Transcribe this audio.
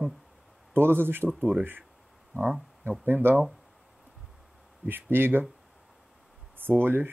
Com todas as estruturas. Tá? É o pendão, espiga, folhas.